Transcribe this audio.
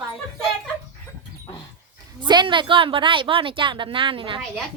เซ็นไว้ก่อนบ่ได้บ่ในจ้างดำหน้านี่นะ ได้แล้ว